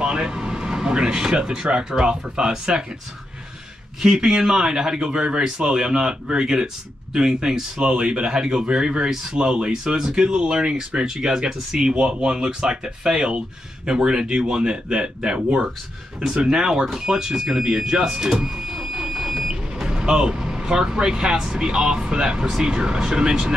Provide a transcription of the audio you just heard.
On it, we're going to shut the tractor off for 5 seconds. Keeping in mind, I had to go very, very slowly. I'm not very good at doing things slowly, but I had to go very, very slowly. So it's a good little learning experience. You guys got to see what one looks like that failed, and we're going to do one that works. And so now our clutch is going to be adjusted. Oh, park brake has to be off for that procedure. I should have mentioned